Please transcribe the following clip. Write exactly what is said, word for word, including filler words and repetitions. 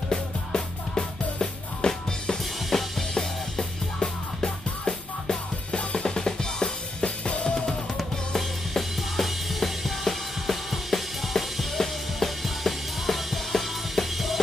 (no speech)